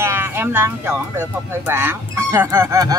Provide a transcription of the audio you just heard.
Em đang chọn được một người bạn.